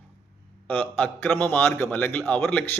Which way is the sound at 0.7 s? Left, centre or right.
Left.